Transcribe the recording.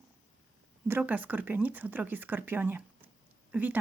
Droga Skorpionico, drogi Skorpionie, witam.